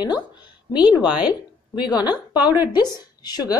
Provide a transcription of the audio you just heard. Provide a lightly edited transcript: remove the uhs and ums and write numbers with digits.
Meanwhile, we're gonna powder this sugar.